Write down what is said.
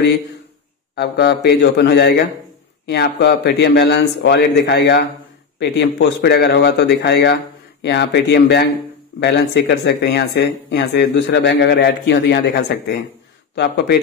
आपका page open हो जाएगा। यहाँ आपका Paytm balance wallet दिखाएगा, पेटीएम पोस्टपेड अगर होगा तो दिखाएगा। यहाँ Paytm bank balance check कर सकते हैं। यहाँ से दूसरा बैंक अगर ऐड किया हो तो यहाँ दिखा सकते हैं। तो आपका।